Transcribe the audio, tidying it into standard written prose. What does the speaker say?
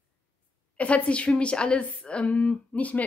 Es hat sich für mich alles nicht mehr